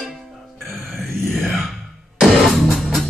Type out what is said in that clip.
Yeah.